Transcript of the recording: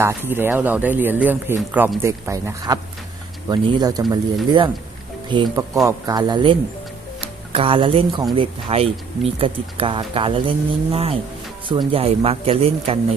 ที่แล้วเราได้เรียนเรื่องเพลงกล่อมเด็กไปนะครับ วันนี้เราจะมาเรียนเรื่องเพลงประกอบการละเล่น การละเล่นของเด็กไทยมีกติกาการละเล่นง่าย ๆ ส่วนใหญ่มักจะเล่นกันใน